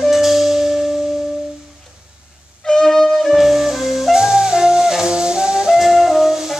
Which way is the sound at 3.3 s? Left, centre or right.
Centre.